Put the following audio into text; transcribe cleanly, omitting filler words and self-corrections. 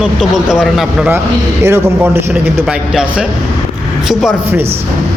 বলতে পারেন আপনারা, এরকম কন্ডিশনে কিন্তু বাইকটা আছে, সুপার ফ্রেশ।